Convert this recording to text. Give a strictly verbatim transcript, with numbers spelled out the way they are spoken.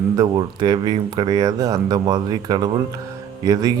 எந்த ஒரு தேவையும் கிடையாது. அந்த மாதிரி கடவுள் எதையும்.